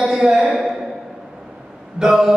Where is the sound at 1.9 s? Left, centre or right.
Centre.